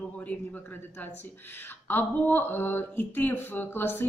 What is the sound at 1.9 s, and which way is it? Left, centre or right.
Speech, left.